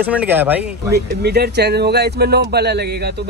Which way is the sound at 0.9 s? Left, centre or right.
Right.